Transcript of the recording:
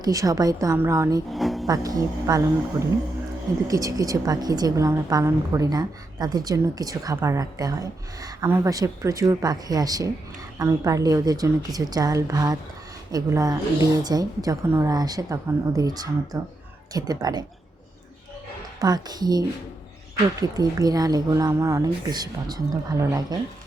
কি সবাই তো আমরা অনেক পাখি পালন করি, কিন্তু কিছু কিছু পাখি যেগুলো আমরা পালন করি না, তাদের জন্য কিছু খাবার রাখতে হয়। আমার বাসায় প্রচুর পাখি আসে, আমি পারলে ওদের জন্য কিছু চাল ভাত এগুলা দিয়ে যাই। যখন ওরা আসে তখন ওদের ইচ্ছা মতো খেতে পারে। পাখি, প্রকৃতি, বিড়াল এগুলো আমার অনেক বেশি পছন্দ, ভালো লাগে।